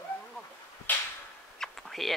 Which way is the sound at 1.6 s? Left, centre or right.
Centre.